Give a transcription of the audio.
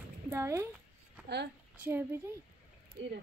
دایی؟ ها؟ چه بیدی؟ ایره.